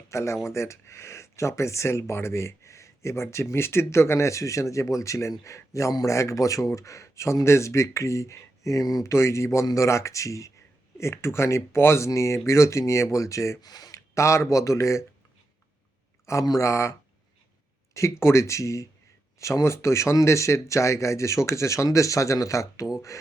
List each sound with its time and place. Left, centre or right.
0.1 s speech: left
9.1 s speech: left
13.6 s speech: left
13.9 s speech: left
16.2 s speech: left
17.9 s speech: left